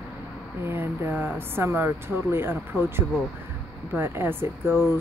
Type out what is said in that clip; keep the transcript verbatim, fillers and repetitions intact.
And uh, some are totally unapproachable, but as it goes